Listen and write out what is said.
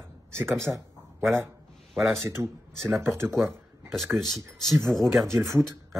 C'est comme ça. Voilà. Voilà, c'est tout. C'est n'importe quoi. Parce que si vous regardiez le foot,